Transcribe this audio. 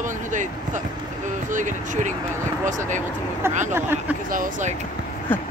Someone who they thought was really good at shooting, but like wasn't able to move around a lot because I was like.